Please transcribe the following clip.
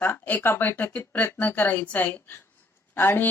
एका बैठकीत प्रयत्न करायचा आहे. आणि.